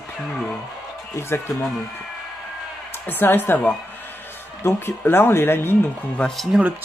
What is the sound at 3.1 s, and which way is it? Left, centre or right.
A woman's voice, left.